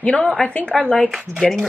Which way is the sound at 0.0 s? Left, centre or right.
Left.